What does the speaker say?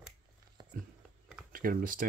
To get them to stand.